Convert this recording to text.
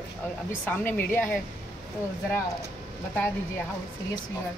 और अभी सामने मीडिया है तो ज़रा बता दीजिए, how serious you are.